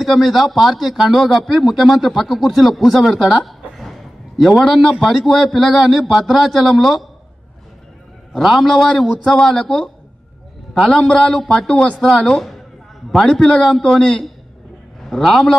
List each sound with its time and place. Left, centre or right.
0.0 s a man's voice: centre
8.3 s a man's voice: centre
11.7 s speech: left
12.3 s a woman's voice: centre